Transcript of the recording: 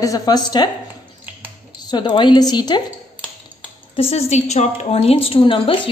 This is the first step. So the oil is heated. This is the chopped onions, 2 numbers.